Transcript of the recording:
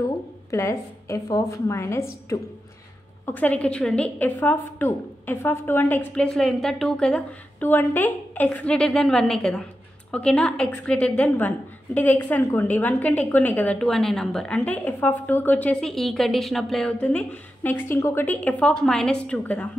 2 plus f of minus 2. ఒకసారి ఇక్కడ చూడండి, f of 2, f of 2 అంటే ఎక్స్ ప్లేస్లో ఎంత? 2 కదా. 2 అంటే X greater than 1 కదా, ఓకేనా? X greater than 1 అంటే ఇది ఎక్స్ అనుకోండి, 1 కంటే ఎక్కువనే కదా 2 అనే నంబర్. అంటే ఎఫ్ ఆఫ్ 2కి వచ్చేసి ఈ కండిషన్ అప్లై అవుతుంది. నెక్స్ట్ ఇంకొకటి F of minus 2 కదా.